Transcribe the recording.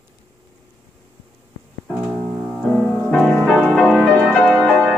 (no speech)